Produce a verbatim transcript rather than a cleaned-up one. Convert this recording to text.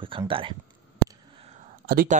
ꯑꯩꯈꯣꯏ ꯈꯪ ꯇꯥꯔꯦ꯫ ꯑꯗꯨ।